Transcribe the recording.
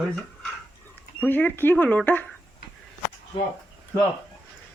হয়েছে। পুঁইশাকের কি হলো ওটা? সব।